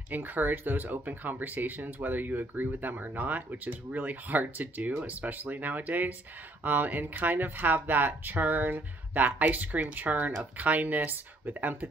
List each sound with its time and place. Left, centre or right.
0.1 s speech: right